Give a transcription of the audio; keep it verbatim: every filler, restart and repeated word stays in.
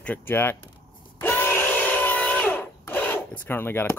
Electric jack. It's currently got a